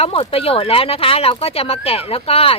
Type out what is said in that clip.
หมดประโยชน์แล้วนะคะ เราก็จะมาแกะแล้วก็